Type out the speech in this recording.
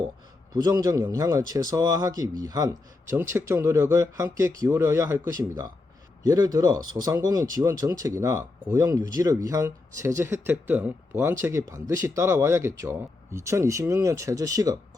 부정적 영향을 최소화하기 위한 정책적 노력을 함께 기울여야 할 것입니다. 예를 들어 소상공인 지원 정책이나 고용 유지를 위한 세제 혜택 등 보완책이 반드시 따라와야겠죠. 2026년 최저시급.